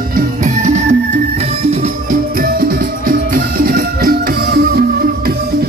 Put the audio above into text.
(no speech)